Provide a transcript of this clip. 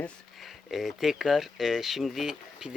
Tekrar şimdi pide.